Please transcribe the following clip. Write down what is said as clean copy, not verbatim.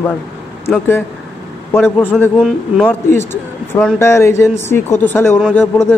ওকে, পরের প্রশ্ন দেখুন, north east frontier agency কত সালে অরুণাচল প্রদেশ?